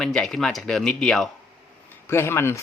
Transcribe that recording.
มันใหญ่ขึ้นมาจากเดิมนิดเดียว เพื่อให้มัน